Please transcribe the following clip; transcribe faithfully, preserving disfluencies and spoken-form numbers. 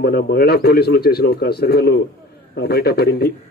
మన మహిళా పోలీసులు చేసిన ఒక సర్వేలో బయటపడింది.